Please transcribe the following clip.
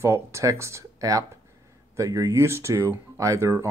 Default text app that you're used to either